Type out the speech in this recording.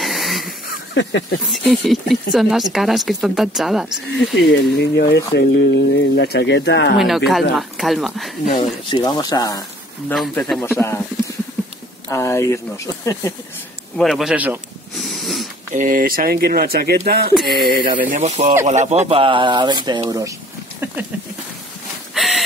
Sí, son las caras que están tachadas. Y el niño es la chaqueta. Bueno, calma, calma. No, sí, vamos a... No empecemos a irnos. Bueno, pues eso. Si alguien quiere una chaqueta, la vendemos por Wallapop a 20 euros.